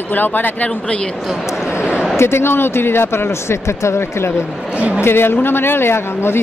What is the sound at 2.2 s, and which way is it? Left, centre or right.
Speech, left.